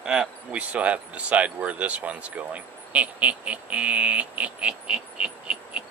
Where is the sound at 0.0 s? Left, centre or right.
Centre.